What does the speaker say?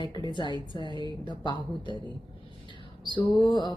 इकडे जायचं आहे, एकदा पाहू तरी. सो.